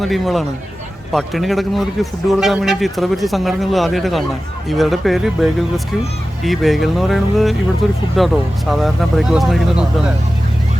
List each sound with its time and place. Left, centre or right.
0.0 s a man's voice: centre